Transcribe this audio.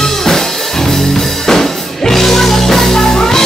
He was a